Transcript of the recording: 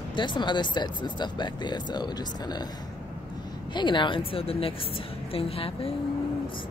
There's some other sets and stuff back there, so we're just kind of hanging out until the next thing happens.